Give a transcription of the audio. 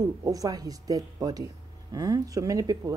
Over his dead body. So many people.